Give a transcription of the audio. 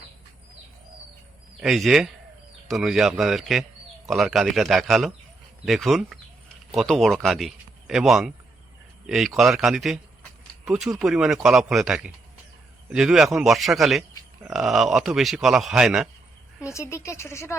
এই যে তনুজা আপনাদেরকে কলার কাঁদিটা দেখালো, দেখুন কত বড় কাঁদি, এবং এই কলার কাঁদিতে প্রচুর পরিমাণে কলা ফলে থাকে। যদিও এখন বর্ষাকালে অত বেশি কলা হয় না। নিচের দিকটা ছোট ছোট।